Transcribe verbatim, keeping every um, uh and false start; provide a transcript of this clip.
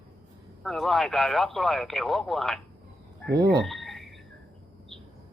เออว่าให้การรับร้อยแต่หัวกว่าหัน โอ้